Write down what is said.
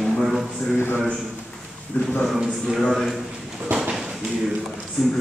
Меру Сергію Віталійовичу, депутатам міської ради і всім.